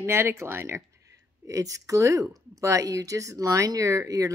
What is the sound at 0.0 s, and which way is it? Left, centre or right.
Speech, right.